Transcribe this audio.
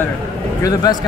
If you're the best guy.